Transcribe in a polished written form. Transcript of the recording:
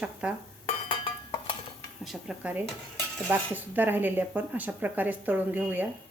शकता अशा प्रकारे. तर बाकीसुद्धा राहिलेले आपण अशा प्रकारेच तळून घेऊया.